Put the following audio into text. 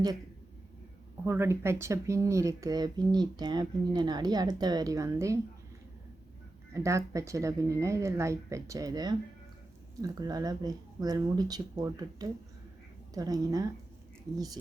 இங்கே ஆல்ரெடி பச்சை பின்னி இருக்குது, பின்னிட்டேன். பின்னின நாடி அடுத்த வரி வந்து டார்க் பச்சையில் பின்னினேன். இது லைட் பச்சை. இது அதுக்குள்ளால அப்படி முதல் முடிச்சு போட்டுட்டு தொடங்கினா ஈஸி.